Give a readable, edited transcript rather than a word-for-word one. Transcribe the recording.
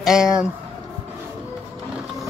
And